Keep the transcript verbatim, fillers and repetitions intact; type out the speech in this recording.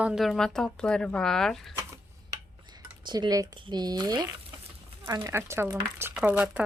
Dondurma topları var. Çilekli. Hani açalım, çikolata.